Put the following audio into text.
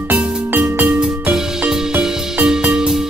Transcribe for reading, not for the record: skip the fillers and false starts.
(no speech)